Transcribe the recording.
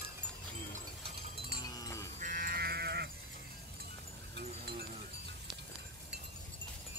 (no speech)